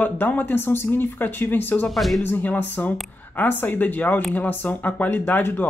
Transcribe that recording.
Dá uma atenção significativa em seus aparelhos em relação à saída de áudio, em relação à qualidade do